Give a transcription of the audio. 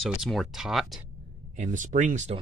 So it's more taut and the springs don't